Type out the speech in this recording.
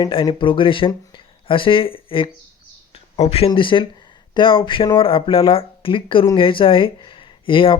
आणि प्रोग्रेशन असे एक ऑप्शन दिसेल. त्या ऑप्शनवर आपल्याला क्लिक करून घ्यायचं आहे. हे.